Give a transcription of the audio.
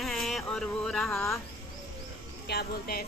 है और वो रहा क्या बोलते हैं।